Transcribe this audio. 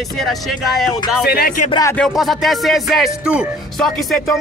Terceira chega é o down. Cê não é quebrado, eu posso até ser exército. Só que cê toma.